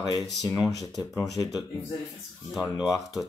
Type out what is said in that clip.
Sinon, j'étais plongé dans le noir total.